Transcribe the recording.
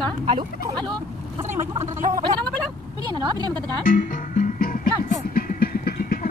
Alo? Alo? Asan na yung mic mo? Pakanta tayo. Wala na nga pala. Pwede yan, ano? Pwede kayo magkanta dyan? Ayan, oh.